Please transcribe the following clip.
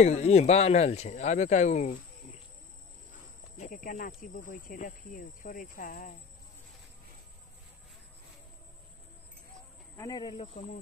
ई बान्हल छै आब एकरा। देखियौ केना चिबबै छै, देखियौ छोड़ै छै। अनेरे लोकके मुँह।